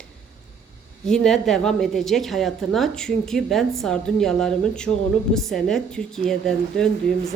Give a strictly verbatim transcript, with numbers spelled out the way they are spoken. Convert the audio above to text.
Yine devam edecek hayatına. Çünkü ben sardunyalarımın çoğunu bu sene Türkiye'den döndüğüm